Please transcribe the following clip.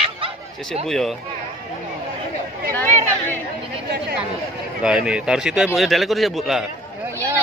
Sisik Bu ya. Nah ini taruh situ ya Bu ya, delek ya Bu lah.